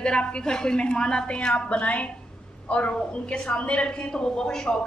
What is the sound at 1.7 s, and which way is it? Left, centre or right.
A woman's voice, left.